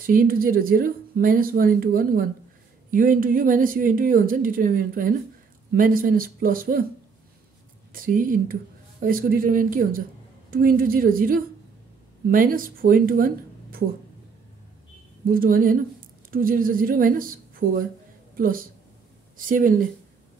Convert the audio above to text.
3 into 0 0 minus 1 into 1 1। यो into यो minus यो into यो हुन्छ नि डिटर्मिनेन्टमा, होइन? Minus minus plus भयो। 3 इन्टु, अब यसको डिटर्मिनेन्ट के हुन्छ? 2 into 0 0 minus 4 into 1 4। बुझ्नु भयो नि, होइन? 2 0 0 minus 4 भयो, प्लस सेभेनले।